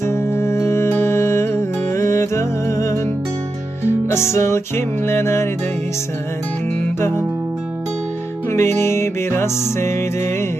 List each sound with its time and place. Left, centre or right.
0.0 s music: left
8.4 s music: left